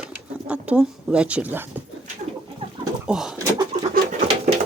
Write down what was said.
А то вечір дати. О.